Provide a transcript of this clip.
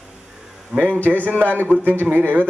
మేము చేసిన దాన్ని గుర్తించి మీరు ఏ విధంగా